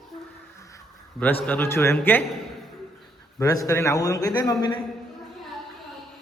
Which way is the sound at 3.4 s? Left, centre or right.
Centre.